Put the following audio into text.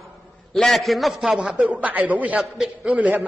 Laakiin naftaadu hadday u dhacaydo wixii aad cuni laheedna.